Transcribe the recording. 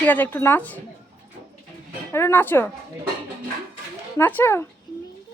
ঠিক আছে, একটু নাচ, একটু নাচো, নাচো।